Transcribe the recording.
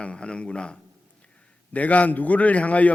사랑하는구나. 내가 누구를 향하여